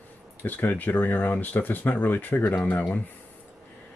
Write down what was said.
It's kind of jittering around and stuff. It's not really triggered on that one.